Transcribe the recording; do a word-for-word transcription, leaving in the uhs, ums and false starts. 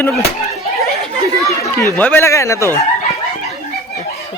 কি ভয় পাই লাগায় না তো?